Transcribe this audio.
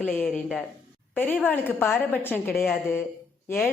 ஏறிண்டார். பெரியவாளுக்கு பாரபட்சம் கிடையாது.